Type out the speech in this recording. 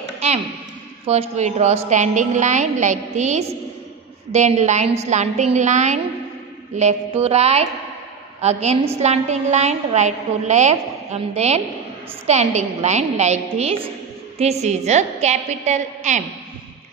M. First we draw standing line like this, then line, slanting line, left to right, again slanting line, right to left, and then standing line like this. This is a capital M.